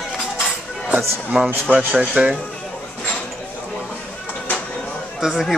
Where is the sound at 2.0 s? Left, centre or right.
Right.